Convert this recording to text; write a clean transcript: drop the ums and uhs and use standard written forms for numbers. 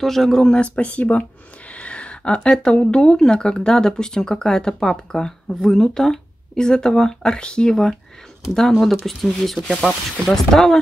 Тоже огромное спасибо. Это удобно, когда, допустим, какая-то папка вынута из этого архива. Да, ну, допустим, здесь вот я папочку достала.